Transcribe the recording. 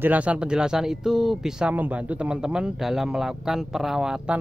Penjelasan-penjelasan itu bisa membantu teman-teman dalam melakukan perawatan.